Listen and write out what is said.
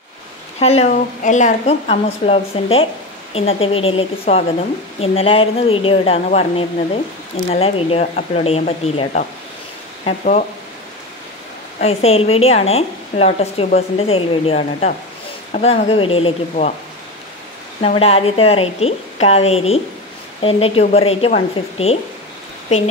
Hello, എല്ലാവർക്കും അമ്മൂസ് വ്ളോഗ്സിന്റെ ഇന്നത്തെ വീഡിയോയിലേക്ക് സ്വാഗതം. ഇന്നലെ ആയിരുന്നു വീഡിയോ ഇടാമെന്ന് പറഞ്ഞിരുന്നത്. ഇന്നലെ വീഡിയോ അപ്ലോഡ് ചെയ്യാൻ പറ്റിയില്ല കേട്ടോ. അപ്പോൾ സെയിൽ വീഡിയോ ആണ്, ലോട്ടസ് ട്യൂബേഴ്സിന്റെ സെയിൽ വീഡിയോ ആണ് കേട്ടോ. അപ്പോൾ നമുക്ക് വീഡിയോയിലേക്ക് പോവാം. നമ്മുടെ ആദ്യത്തെ വെറൈറ്റി കാവേരി. ഇതിന്റെ ട്യൂബർ റേറ്റ് 150. പിന്നെ